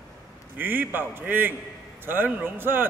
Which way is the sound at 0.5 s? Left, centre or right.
Right.